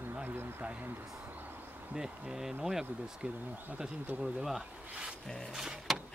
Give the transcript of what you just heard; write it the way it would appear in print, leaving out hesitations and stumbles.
るのは非常に大変です。で、農薬ですけども、私のところでは、